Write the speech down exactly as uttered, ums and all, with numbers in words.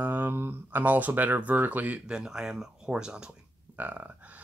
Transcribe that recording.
Um, I'm also better vertically than I am horizontally. Uh,